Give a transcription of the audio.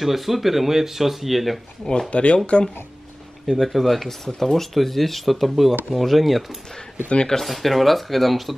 Супер, и мы все съели. Вот тарелка и доказательство того, что здесь что-то было, но уже нет. Это, мне кажется, в первый раз, когда мы что-то